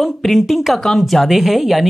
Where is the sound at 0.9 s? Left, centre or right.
Centre.